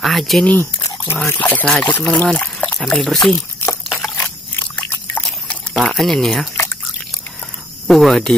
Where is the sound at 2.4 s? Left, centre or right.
Left.